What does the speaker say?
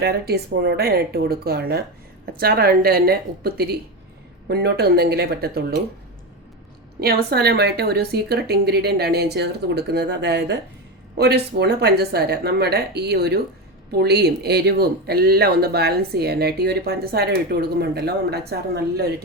അര ടീസ്പൂണോടെ ഞാൻ ഇട്ട് കൊടുക്കുകയാണ്. അച്ചാറാണ്ട് തന്നെ ഉപ്പിത്തിരി മുന്നോട്ട് നിന്നെങ്കിലേ പറ്റത്തുള്ളൂ. ഇനി അവസാനമായിട്ട് ഒരു സീക്രട്ട് ഇൻഗ്രീഡിയന്റ് ആണ് ഞാൻ ചേർത്ത് കൊടുക്കുന്നത്. അതായത് ഒരു സ്പൂണ് പഞ്ചസാര. നമ്മുടെ ഈ ഒരു പുളിയും എരിവും എല്ലാം ഒന്ന് ബാലൻസ് ചെയ്യാനായിട്ട് ഈ ഒരു പഞ്ചസാര ഇട്ട് കൊടുക്കുമ്പോണ്ടല്ലോ നമ്മുടെ അച്ചാർ നല്ലൊരു